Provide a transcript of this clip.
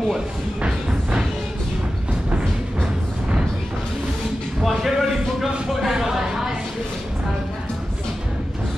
Right, get ready for put.